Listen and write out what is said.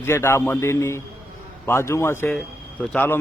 Exact આ મંદિરની બાજુમાં છે. તો ચાલો.